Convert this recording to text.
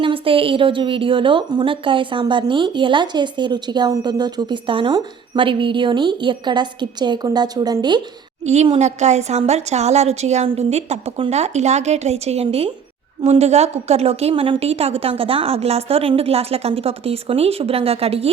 నమస్తే. ఈరోజు వీడియోలో మునక్కాయ సాంబార్ని ఎలా చేస్తే రుచిగా ఉంటుందో చూపిస్తాను. మరి వీడియోని ఎక్కడ స్కిప్ చేయకుండా చూడండి. ఈ మునక్కాయ సాంబార్ చాలా రుచిగా ఉంటుంది, తప్పకుండా ఇలాగే ట్రై చేయండి. ముందుగా కుక్కర్లోకి మనం టీ తాగుతాం కదా, ఆ గ్లాస్తో 2 గ్లాసుల కందిపప్పు తీసుకొని శుభ్రంగా కడిగి.